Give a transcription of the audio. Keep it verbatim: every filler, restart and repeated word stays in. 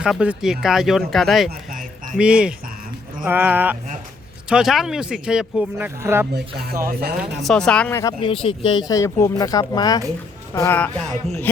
ครับพฤศจิกายนก็ได้ มี อ่าชอช้างมิวสิกชัยภูมินะครับ ซอช้างนะครับมิวสิกใจชัยภูมินะครับมา อ่า เจ้าที่